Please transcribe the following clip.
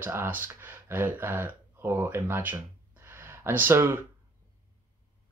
To ask or imagine. And so